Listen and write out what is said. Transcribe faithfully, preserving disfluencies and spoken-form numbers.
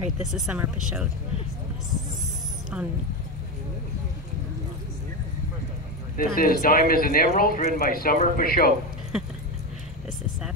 Right, this is Summer Peixoto on. This is Diamonds and Emeralds, ridden by Summer Peixoto. This is